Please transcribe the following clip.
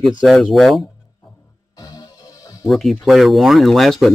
Gets that as well. Rookie player worn. And last but